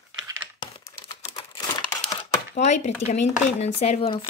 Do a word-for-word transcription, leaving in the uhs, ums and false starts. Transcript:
Poi praticamente non servono.